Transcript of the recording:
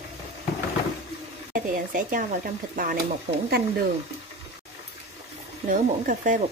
Thì anh sẽ cho vào trong thịt bò này một muỗng canh đường, nửa muỗng cà phê bột.